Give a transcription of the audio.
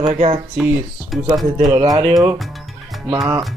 Ragazzi, scusate dell'orario, ma